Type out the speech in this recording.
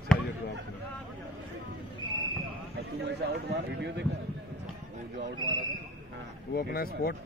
चाहिए तो आपको। और तुम ऐसा आउट मार, वीडियो देखा वो जो आउट मारा था? हाँ। वो अपना स्पॉट।